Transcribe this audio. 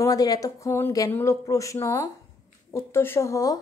তোমাদের এতক্ষণ জ্ঞানমূলক প্রশ্ন উত্তরসহ।